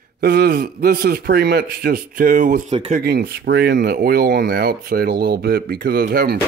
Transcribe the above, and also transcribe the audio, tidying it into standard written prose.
This is pretty much just dough with the cooking spray and the oil on the outside a little bit because I was having